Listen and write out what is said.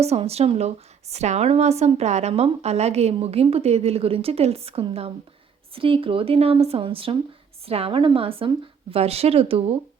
సంవత్సరంలో శ్రావణ మాసం ప్రారంభం అలాగే ముగింపు తేదీల గురించి తెలుసుకుందాం. శ్రీ క్రోధినామ సంవత్సరం శ్రావణ మాసం వర్ష ఋతువు.